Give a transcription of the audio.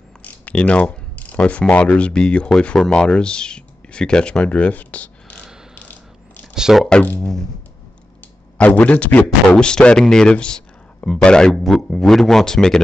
You know, HOI4 modders be HOI4 modders, if you catch my drift. So I wouldn't be opposed to adding natives, but I would want to make it